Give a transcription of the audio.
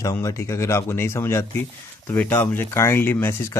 जाऊँगा, ठीक है। अगर आपको नहीं समझ आती तो बेटा आप मुझे काइंडली मैसेज कर।